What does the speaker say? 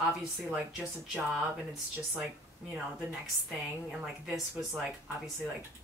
Obviously like just a job and it's just like, you know, the next thing, and like this was like obviously like